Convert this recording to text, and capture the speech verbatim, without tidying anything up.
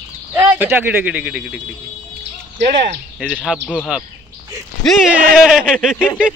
ওটা কেটে কেটে কেটে কেটে কেটে এই যে সাপ গো সাপ।